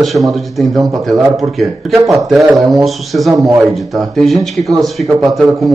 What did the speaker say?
É chamado de tendão patelar por quê? Porque a patela é um osso sesamoide, tá? Tem gente que classifica a patela como